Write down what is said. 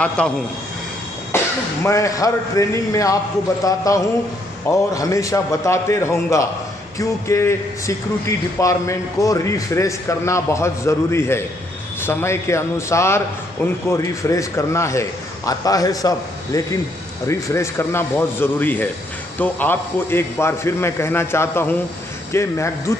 आता हूँ। मैं हर ट्रेनिंग में आपको बताता हूँ और हमेशा बताते रहूँगा, क्योंकि सिक्योरिटी डिपार्टमेंट को रिफ्रेश करना बहुत ज़रूरी है। समय के अनुसार उनको रिफ्रेश करना है। आता है सब, लेकिन रिफ्रेश करना बहुत ज़रूरी है। तो आपको एक बार फिर मैं कहना चाहता हूँ कि मेघदूत।